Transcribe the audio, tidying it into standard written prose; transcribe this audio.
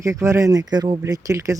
Як вареники роблять тільки.